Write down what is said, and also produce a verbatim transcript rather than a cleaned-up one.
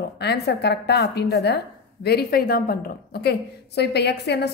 Answer கரெக்டாக அப்படின்றத verify தான் பண்ணுறோம். ஓகே, ஸோ இப்போ எக்ஸ் என்ன?